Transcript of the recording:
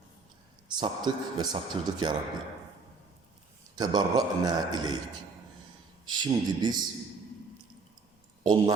Saptık ve saptırdık ya Rabbi. Teberra'na ileyk. Şimdi biz onlar